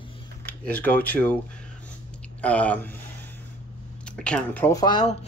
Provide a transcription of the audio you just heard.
Is go to account and profile.